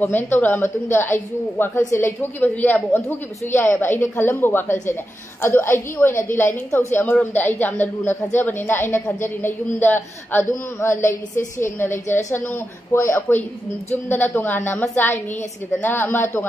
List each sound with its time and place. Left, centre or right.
0.0 s a woman's voice: left
2.4 s a woman's voice: left